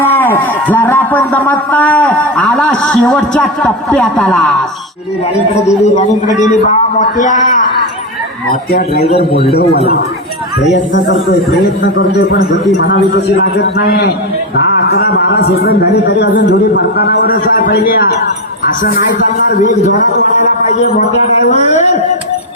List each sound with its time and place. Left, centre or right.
0.0 s a man's voice: centre
5.6 s a man's voice: left
10.7 s a man's voice: left
12.7 s a man's voice: left
21.5 s a man's voice: left